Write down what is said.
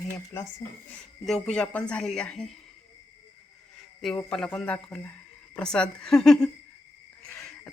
हे आपलं असं देवपूजा पण झालेली आहे. देवबाप्पाला पण दाखवला प्रसाद.